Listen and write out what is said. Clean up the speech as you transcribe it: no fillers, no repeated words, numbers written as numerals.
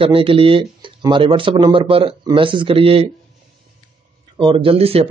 करने के लिए हमारे व्हाट्सएप नंबर पर मैसेज करिए और जल्दी से।